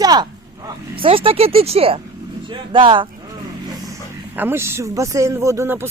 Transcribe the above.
Все ж таки тече. Тече? Да. А ми ж в басейн воду напускали.